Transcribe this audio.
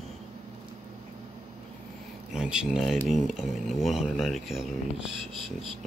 1990, I mean 190 calories since.